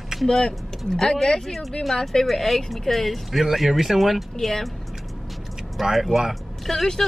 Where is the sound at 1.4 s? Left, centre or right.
Centre.